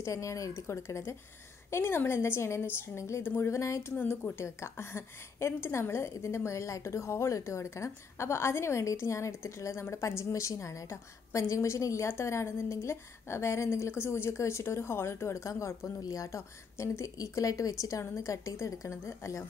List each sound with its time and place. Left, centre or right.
0.0 s a woman's voice: left
4.4 s a woman's voice: left
16.3 s a woman's voice: left